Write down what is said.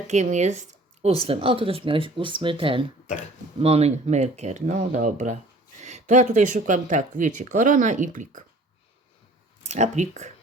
Jakim jest ósmym? O, tu też miałeś ósmy ten. Tak. Money Maker. No dobra. To ja tutaj szukam tak, wiecie, korona i plik. A plik.